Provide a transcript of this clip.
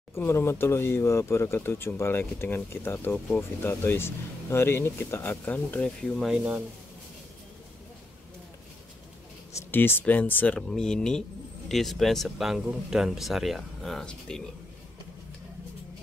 Assalamualaikum warahmatullahi wabarakatuh. Jumpa lagi dengan kita Toko Vita Toys. Hari ini kita akan review mainan dispenser mini, dispenser tanggung dan besar ya. Nah, seperti ini.